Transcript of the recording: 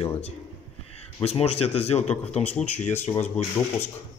Вы сможете это сделать только в том случае, если у вас будет допуск.